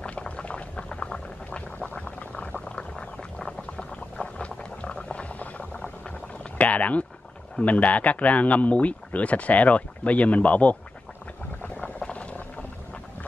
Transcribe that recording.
Cà đắng mình đã cắt ra ngâm muối, rửa sạch sẽ rồi, bây giờ mình bỏ vô.